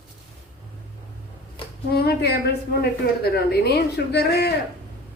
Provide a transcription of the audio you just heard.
3 table spoon ഇട്ട് കൊടുത്തിട്ടുണ്ട്. ഇനി ഷുഗർ.